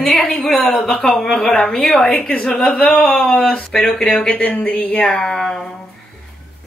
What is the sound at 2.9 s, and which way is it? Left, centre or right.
Speech, left.